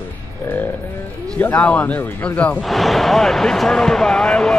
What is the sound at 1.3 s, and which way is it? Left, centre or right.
A man's voice, centre.